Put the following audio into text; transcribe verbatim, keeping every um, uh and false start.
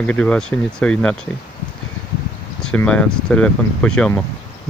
Nagrywa się nieco inaczej, trzymając telefon poziomo.